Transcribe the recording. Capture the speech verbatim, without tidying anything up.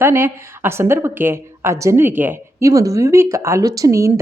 ತಾನೇ? ಆ ಸಂದರ್ಭಕ್ಕೆ ಆ ಜನರಿಗೆ ಈ ಒಂದು ವಿವೇಕ ಆಲೋಚನೆಯಿಂದ.